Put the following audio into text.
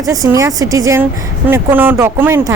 Senior citizen কোনো document.